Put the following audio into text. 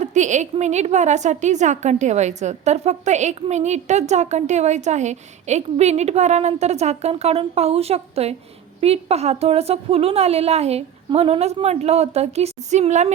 ती 1 मिनिटभरासाठी झाकण ठेवायचं. तर फक्त 1 मिनिटच झाकण ठेवायचं आहे. 1 मिनिटभरानंतर झाकण काढून पाहू शकतोय, पीठ पहा थोडंसं फुलून आलेलं आहे. म्हणूनच म्हटलं होतं की सिमला.